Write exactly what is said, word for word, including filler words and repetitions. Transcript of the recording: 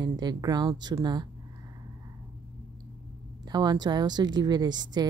The ground tuna. That one too, I also give it a stir.